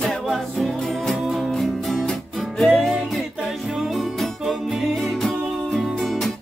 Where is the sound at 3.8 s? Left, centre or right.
Centre.